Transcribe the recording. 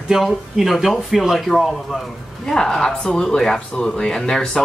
Don't feel like you're all alone. Yeah, absolutely, absolutely. And they're so